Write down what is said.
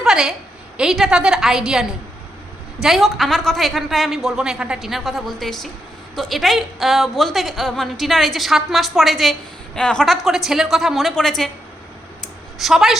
পারে, এইটা তাদের আইডিয়া নেই। যাই হোক, আমার কথা এখানটায় আমি বলবো না, এখানটায় টিনার কথা বলতে এসেছি। তো এটাই বলতে মানে টিনার এই যে 7 মাস পরে যে হঠাৎ করে ছেলের কথা মনে পড়েছে, সবাই।